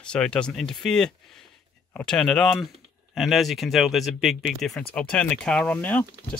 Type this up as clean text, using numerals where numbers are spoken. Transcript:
so it doesn't interfere. I'll turn it on, and as you can tell, there's a big, big difference. I'll turn the car on now, just